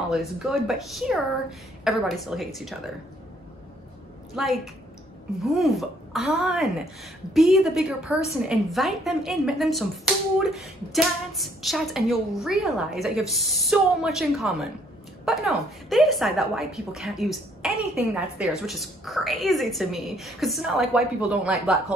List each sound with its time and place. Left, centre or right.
0.1 s a woman's voice: centre
4.4 s a woman's voice: centre